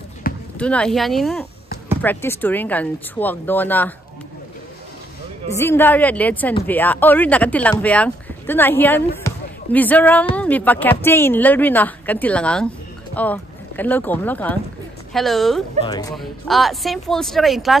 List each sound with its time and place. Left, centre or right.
0.2 s basketball bounce: left
0.6 s speech: centre
5.5 s speech: centre
15.8 s speech: centre
16.2 s speech: centre